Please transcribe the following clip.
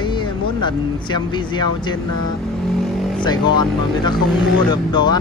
Mỗi lần xem video trên Sài Gòn mà người ta không mua được đồ ăn.